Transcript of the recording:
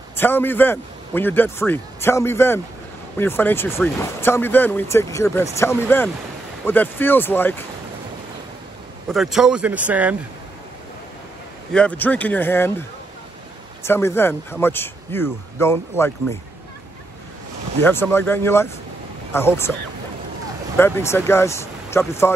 Tell me then when you're debt-free. Tell me then when you're financially free. Tell me then when you're taking care of your parents. Tell me then what that feels like with our toes in the sand. You have a drink in your hand. Tell me then how much you don't like me. Do you have something like that in your life? I hope so. That being said, guys, drop your thoughts.